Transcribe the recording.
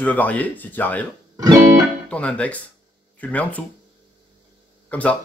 Tu veux varier, si tu y arrives, ton index, tu le mets en dessous. Comme ça.